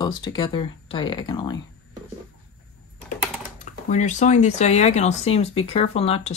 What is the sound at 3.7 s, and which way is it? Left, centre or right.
Speech, centre.